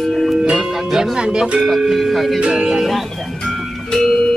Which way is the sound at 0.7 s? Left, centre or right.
Centre.